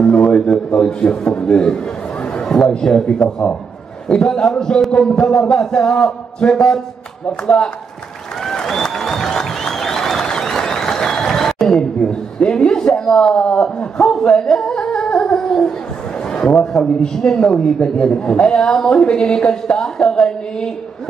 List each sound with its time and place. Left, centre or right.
0.1 s a man's voice: left; by 2.7 s centre
2.7 s a man's voice: centre
8.5 s music: centre
10.2 s a sound: centre
12.8 s a man's voice: centre